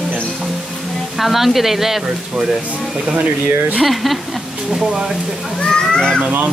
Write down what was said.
And How long do they live? For a tortoise, like 100 years. What? Yeah, my mom.